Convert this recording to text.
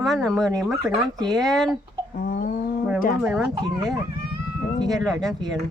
มันน่ะ มื้อนี้มันเป็นวันศีล อ๋อ มื้อนี้มันเป็นวันศีลเด้ สิเฮ็ดแล้วจั่งสิ